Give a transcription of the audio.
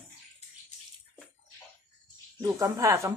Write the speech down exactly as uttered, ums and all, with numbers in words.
ลูกกำพร้ากำ